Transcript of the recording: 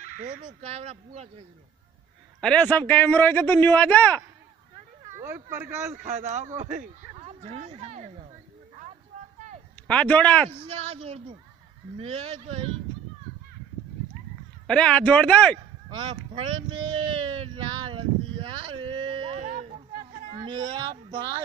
Photo camera पूरा खींच लो। अरे सब कैमरो है तो तू न्यू आजा। ओए प्रकाश खादा कोई। हाथ जोड़, हाथ। यहाँ जोड़ दूं मैं तो ही। अरे हाथ जोड़ दे। फड़े में लाल दिया रे मेरा भाई।